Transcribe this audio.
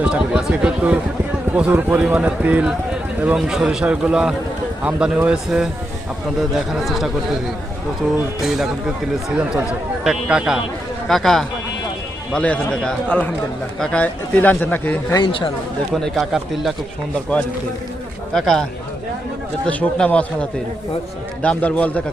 চেষ্টা করি। আজকে কিন্তু প্রচুর পরিমাণে তিল এবং সরিষাগুলো আমদানি হয়েছে, আপনাদের দেখানোর চেষ্টা করতেছি। প্রচুর তিল, এখন কিন্তু তিলের সিজন চলছে। এক কাকা, কাকা ভালোই আছেন কাকা? আলহামদুলিল্লাহ। কাকা তিল আনছেন নাকি? হ্যাঁ ইনশাআল্লাহ। দেখুন এই কাকার তিলটা খুব সুন্দর কোয়ালিটির তিল। কাকা এটা শুকনা মাছ মাজা তিল, দাম দর বলছে।